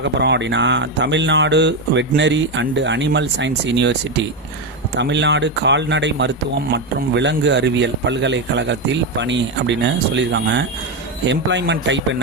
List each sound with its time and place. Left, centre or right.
0.0 s speech: right